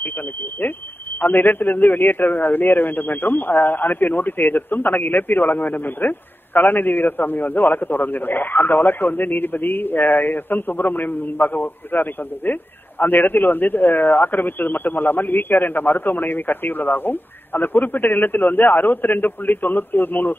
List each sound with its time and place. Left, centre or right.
0.0 s alarm: left
1.2 s a man's voice: left